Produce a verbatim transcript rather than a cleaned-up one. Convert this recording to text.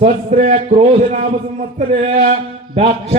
స్వస్త్రే క్రోధినామ సంవత్సరే దాక్ష.